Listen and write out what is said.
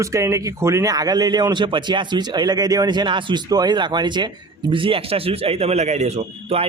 કરીને કે ખોલીને આગળ લઈ લેવાનું છે. પછી આ સ્વિચ અહીં લગાવી દેવાની છે અને આ સ્વિચ તો અહીં જ રાખવાની છે. બીજી એક્સ્ટ્રા સ્વિચ અહીં તમે લગાવી દેશો તો આ.